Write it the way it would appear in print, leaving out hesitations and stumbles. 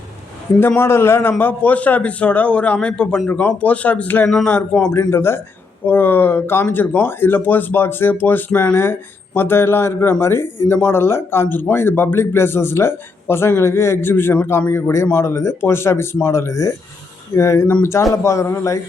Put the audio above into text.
இந்த மாடலில் நம்ம போஸ்ட் ஆஃபீஸோட ஒரு அமைப்பு பண்ணிருக்கோம். போஸ்ட் ஆஃபீஸில் என்னென்ன இருக்கும் அப்படின்றத காமிச்சிருக்கோம். இதில் post box, postman மற்ற எல்லாம் இருக்கிற மாதிரி இந்த மாடலில் காமிச்சிருக்கோம். இது பப்ளிக் பிளேசஸில் பசங்களுக்கு எக்ஸிபிஷனில் காமிக்கக்கூடிய மாடல் இது. Post office model இது. நம்ம சேனலை பார்க்குறவங்க லைக்.